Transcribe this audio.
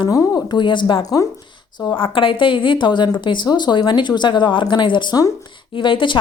2 years back. So అక్కడైతే ఇది 1000 rupees. So ఇవన్నీ చూసారు కదా ఆర్గనైజర్స్, ఇవైతే.